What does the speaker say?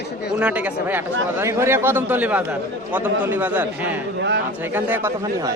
কোন হাটে গেছে ভাই 2800 বাজার? এঘরিয়া কদমতলি বাজার। কদমতলি বাজার। হ্যাঁ। আচ্ছা, এখান থেকে কতখানি হয়?